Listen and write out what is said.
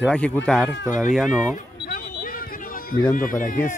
Se va a ejecutar, todavía no. Mirando para quién.